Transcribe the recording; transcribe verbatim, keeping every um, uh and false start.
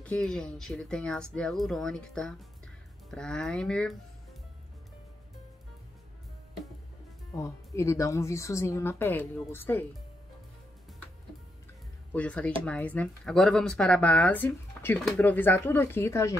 Aqui, gente, ele tem ácido hialurônico, tá? Primer. Ó, ele dá um viçozinho na pele, eu gostei. Hoje eu falei demais, né? Agora vamos para a base. Tive que improvisar tudo aqui, tá, gente?